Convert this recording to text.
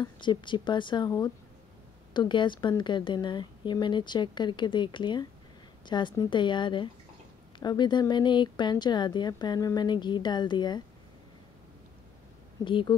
चिपचिपा सा हो तो गैस बंद कर देना है। ये मैंने चेक करके देख लिया, चाशनी तैयार है। अब इधर मैंने एक पैन चढ़ा दिया, पैन में मैंने घी डाल दिया है। घी को